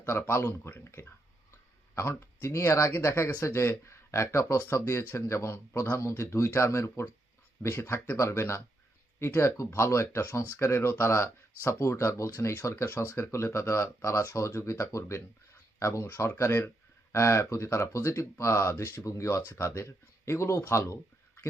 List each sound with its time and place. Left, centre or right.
0.2 s speech: left
7.6 s speech: left
8.1 s speech: left
16.6 s a sound: left
17.2 s speech: left